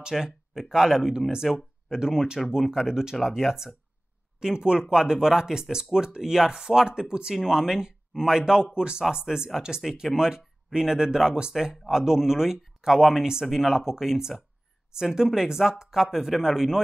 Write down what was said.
Pe calea lui Dumnezeu, pe drumul cel bun care duce la viață. Timpul cu adevărat este scurt, iar foarte puțini oameni mai dau curs astăzi acestei chemări pline de dragoste a Domnului ca oamenii să vină la pocăință. Se întâmplă exact ca pe vremea lui Noe.